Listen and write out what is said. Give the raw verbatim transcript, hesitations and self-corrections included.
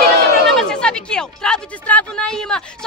Não tem problema, cê sabe que eu travo e destravo na rima.